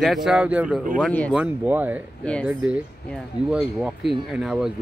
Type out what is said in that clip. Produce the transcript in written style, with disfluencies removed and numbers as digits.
That's how they one boy the other day, he was walking and I was.